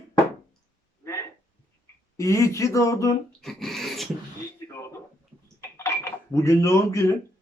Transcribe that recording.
Ne? İyi ki doğdun. İyi ki doğdum. Bugün doğum günün.